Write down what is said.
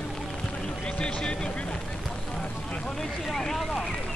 Konečně nahrává.